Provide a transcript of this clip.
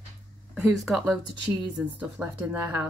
Who's got loads of cheese and stuff left in their house?